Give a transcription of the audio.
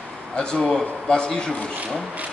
Also, was ich schon wusst, ne?